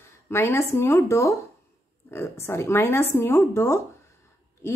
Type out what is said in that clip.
Minus mu dou, sorry, minus mu dou.